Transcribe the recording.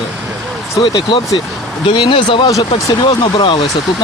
Слухайте, хлопці, до війни за вас вже так серйозно бралися. Тут.